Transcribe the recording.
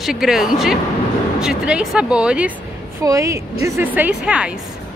Grande, de 3 sabores, foi R$ 16.